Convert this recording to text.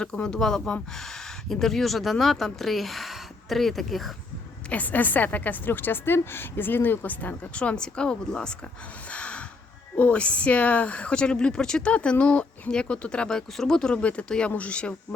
Рекомендувала б вам інтерв'ю Жадана, там три таких есе таке з трьох частин із Ліною Костенко. Якщо вам цікаво, будь ласка. Ось, хоча люблю прочитати, ну як от тут треба якусь роботу робити, то я можу ще.